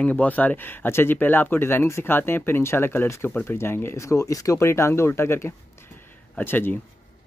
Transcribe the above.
बहुत सारे। अच्छा जी, पहले आपको डिज़ाइनिंग सिखाते हैं, फिर इंशाल्लाह कलर्स के ऊपर फिर जाएंगे। इसको इसके ऊपर ही टांग दो उल्टा करके। अच्छा जी।